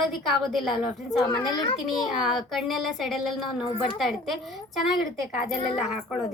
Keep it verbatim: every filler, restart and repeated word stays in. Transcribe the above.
ಆಗೋದಿಲ್ಲ ಅಲ್ವಾ ಫ್ರೆಂಡ್ಸ್? ಮನೇಲಿ ಇರ್ತೀನಿ, ಆ, ಕಣ್ಣೆಲ್ಲ ಸೈಡಲ್ಲೆಲ್ಲ ನಾವು ನೋವು ಬರ್ತಾ ಇರುತ್ತೆ. ಚೆನ್ನಾಗಿರುತ್ತೆ ಕಾಜಲೆಲ್ಲ ಹಾಕೊಳ್ಳೋದು.